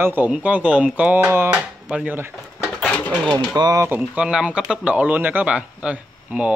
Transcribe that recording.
Nó cũng có gồm có bao nhiêu đây? Nó gồm có cũng có 5 cấp tốc độ luôn nha các bạn. Đây, 1.